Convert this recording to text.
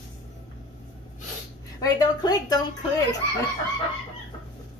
Wait, don't click, don't click.